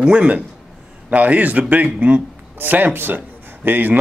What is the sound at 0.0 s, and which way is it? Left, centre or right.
A man's voice, right.